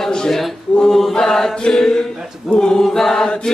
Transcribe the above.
Où vas-tu? Où vas-tu?